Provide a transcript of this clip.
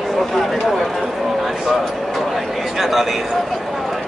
Sinä.